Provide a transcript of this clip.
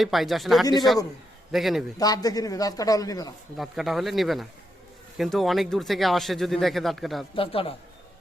পাই যে আসলে হাড্ডি দেখে নিবে গরু। দেখে নেবে। দাঁত দেখে নিবে, দাঁত কাটা হলে নিবে না। দাঁত কাটা হলে নিবে না, কিন্তু অনেক দূর থেকে আসে যদি দেখে দাঁত কাটা। দাঁত কাটা।